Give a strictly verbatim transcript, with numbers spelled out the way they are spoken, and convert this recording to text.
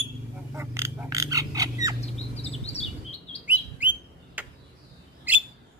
(no speech)